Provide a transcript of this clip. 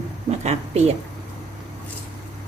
มะขามเปียก